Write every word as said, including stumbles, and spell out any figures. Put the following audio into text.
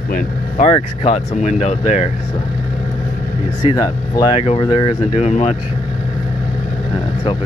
Wind. Arc's caught some wind out there, so you see that flag over there isn't doing much. Uh, let's hope.